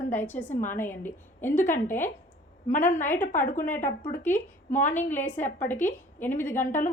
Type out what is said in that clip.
దయచేసి మానేయండి. ఎందుకంటే మనం నైట్ పడుకునేటప్పటికి మార్నింగ్ లేసేటప్పటికి 8 గంటలు.